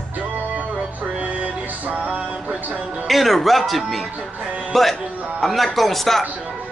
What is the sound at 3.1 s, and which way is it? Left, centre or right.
A man's voice, centre.